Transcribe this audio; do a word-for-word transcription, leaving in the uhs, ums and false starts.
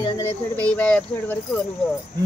వందల ఎపిసోడ్, వెయ్యి ఎపిసోడ్ వరకు నువ్వు.